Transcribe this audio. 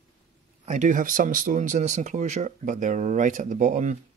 I do have some stones in this enclosure, but they're right at the bottom.